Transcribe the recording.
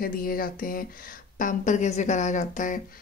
दिए जाते हैं, पैम्पर कैसे करा जाता है।